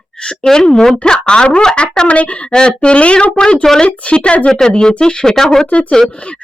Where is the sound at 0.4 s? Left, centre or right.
Centre.